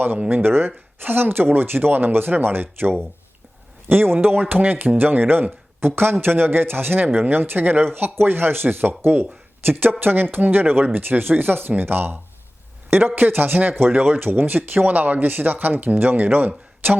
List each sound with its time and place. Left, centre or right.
0.4 s speech: right